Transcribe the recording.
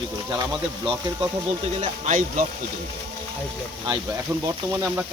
যারা আমাদের ব্লকের কথা বলতে গেলে I block পর্যন্ত, I block. এখন বর্তমানে আমরা।